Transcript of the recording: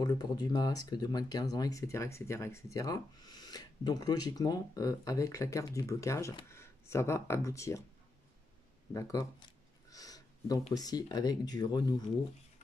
Le port du masque de moins de 15 ans, etc., etc., etc. Donc logiquement, avec la carte du blocage, ça va aboutir. D'accord? Donc aussi avec du renouveau.